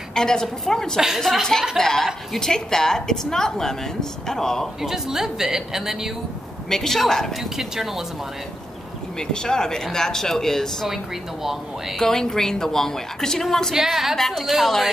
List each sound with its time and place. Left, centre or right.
0.1 s a woman's voice: centre
4.8 s a woman's voice: centre
6.7 s a woman's voice: centre
7.3 s a woman's voice: centre
9.3 s a woman's voice: centre
12.0 s a woman's voice: centre
13.7 s a woman's voice: centre
14.1 s a woman's voice: centre